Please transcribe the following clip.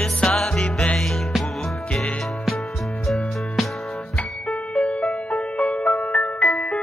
Sabe bem por quê.